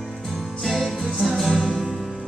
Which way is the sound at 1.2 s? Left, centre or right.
Centre.